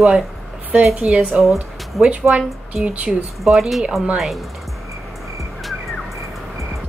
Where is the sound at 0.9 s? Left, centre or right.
Centre.